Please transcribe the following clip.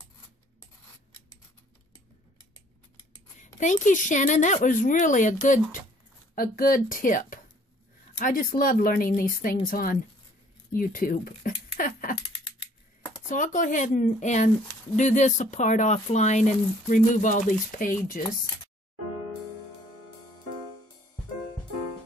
Thank you, Shannon. That was really a good tip. I just love learning these things on YouTube. So I'll go ahead and do this apart offline and remove all these pages.